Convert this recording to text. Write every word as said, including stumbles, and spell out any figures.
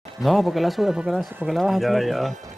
No, porque la sube, porque la, porque la baja. Ya, ya.